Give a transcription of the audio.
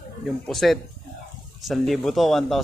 Yung puset, 1,000 to, 1,000.